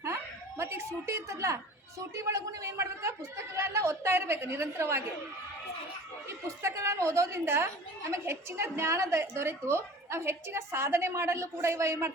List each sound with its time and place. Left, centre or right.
0.0 s a sound: right
2.1 s a woman's voice: right
6.2 s a woman's voice: right